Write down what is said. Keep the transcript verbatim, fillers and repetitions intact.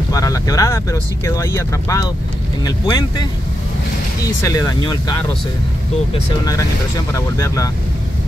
Para la quebrada, pero sí quedó ahí atrapado en el puente y se le dañó el carro. Se tuvo que hacer una gran inversión para volverla.